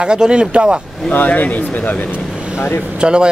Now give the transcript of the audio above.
धागा तो नहीं लिपटा हुआ? नहीं, इसमें धागा नहीं। चलो भाई।